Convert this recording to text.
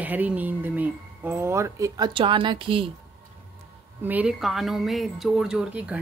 गहरी नींद में, और अचानक ही मेरे कानों में जोर जोर की।